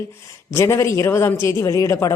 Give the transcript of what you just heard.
ஜனவரி 20ஆம் தேதி வெளியிடப்பட.